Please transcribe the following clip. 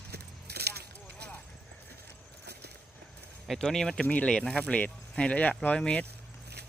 ไอตัวนี้มันจะมี rate นะครับ rate ในระยะ100 เมตร